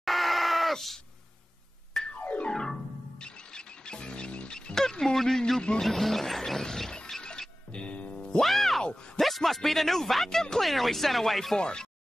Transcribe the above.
Good morning, your bloatedness. Wow! This must be the new vacuum cleaner we sent away for.